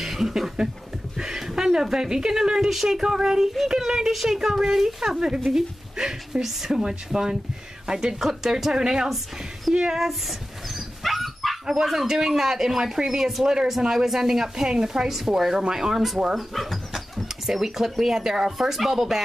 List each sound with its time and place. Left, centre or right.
0.0 s a sound: centre
0.6 s speech: right
1.1 s a sound: right
1.5 s speech: centre
2.7 s speech: centre
9.9 s speech: centre
11.0 s dog: centre
11.6 s speech: centre
13.7 s speech: centre
16.7 s dog: centre
17.5 s speech: centre
18.6 s speech: centre